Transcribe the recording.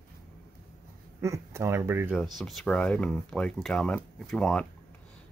Telling everybody to subscribe and like and comment if you want.